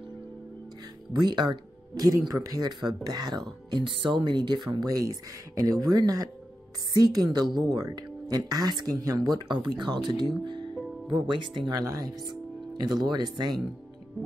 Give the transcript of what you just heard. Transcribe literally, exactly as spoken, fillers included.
We are getting prepared for battle in so many different ways. And if we're not seeking the Lord and asking him, what are we called to do? We're wasting our lives. And the Lord is saying,